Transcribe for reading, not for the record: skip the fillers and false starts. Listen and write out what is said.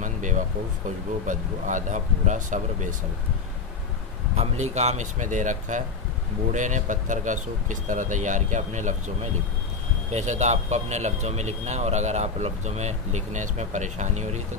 बेवकूफ़, खुशबू बदबू, आधा पूरा, सब्र बेसब्र। अमली काम इसमें दे रखा है। बूढ़े ने पत्थर का सूप किस तरह तैयार किया, अपने लफ्ज़ों में लिखो। वैसे तो आपको अपने लफ्ज़ों में लिखना है और अगर आप लफ्ज़ों में लिखने इसमें परेशानी हो रही है तो।